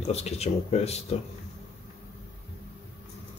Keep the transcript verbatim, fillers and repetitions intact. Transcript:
Schiacciamo questo.